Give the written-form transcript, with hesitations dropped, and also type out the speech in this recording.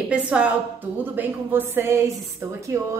Ei, pessoal, tudo bem com vocês? Estou aqui hoje.